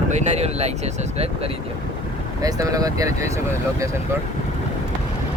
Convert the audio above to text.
બન્યા, લાઈક છે, સબસ્ક્રાઈબ કરી દો. ગાઈસ, તમે લોકો અત્યારે જોઈ શકો છો લોકેશન પર.